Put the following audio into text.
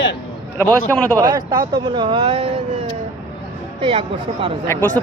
এটা বয়স কেমন হতে পারে? বয়স তাও তো মনে হয় এই 1 বছর পার হয়েছে। 1 বছর।